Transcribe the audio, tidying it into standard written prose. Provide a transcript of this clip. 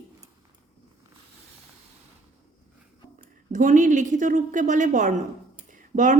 ধ্বনির লিখিত রূপকে বলে বর্ণ। বর্ণ।